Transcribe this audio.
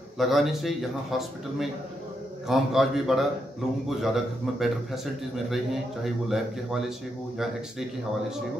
लगाने से यहाँ हॉस्पिटल में काम काज भी बढ़ा, लोगों को ज़्यादा खिदमत, बेटर फैसिलिटीज़ मिल रही हैं, चाहे वो लैब के हवाले से हो या एक्सरे के हवाले से हो।